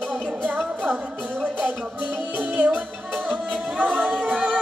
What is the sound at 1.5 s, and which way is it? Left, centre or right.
Music, right.